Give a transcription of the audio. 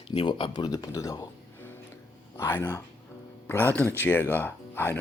నీవు అభివృద్ధి పొందుదావు. ఆయన ప్రార్థన చేయగా ఆయన.